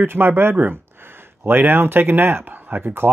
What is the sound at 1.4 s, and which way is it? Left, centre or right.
Speech, right.